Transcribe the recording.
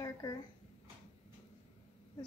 Darker.